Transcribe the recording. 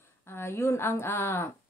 Yun ang